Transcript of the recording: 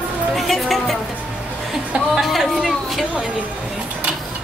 I didn't feel anything.